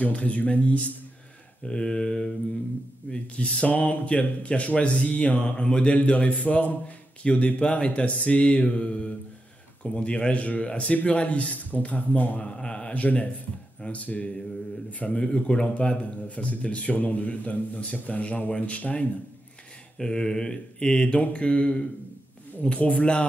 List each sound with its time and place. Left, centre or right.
0.0 s speech: left
1.6 s mantra: centre
3.1 s speech: left
12.4 s speech: centre
20.0 s speech: centre